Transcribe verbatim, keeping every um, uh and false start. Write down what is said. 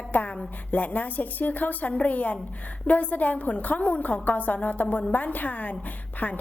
กรรม และหน้าเช็คชื่อเข้าชั้นเรียน โดยแสดงผลข้อมูลของกศนตำบลบ้านทาน ผ่าน